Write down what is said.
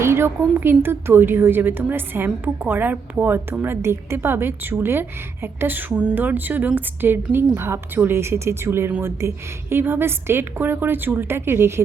এইরকম কিন্তু তৈরি হয়ে যাবে। তোমরা শ্যাম্পু করার পর তোমরা দেখতে পাবে চুলের একটা সৌন্দর্য এবং স্ট্রেটনিং ভাব চলে এসেছে চুলের মধ্যে। এইভাবে স্ট্রেট করে করে চুলটাকে রেখে।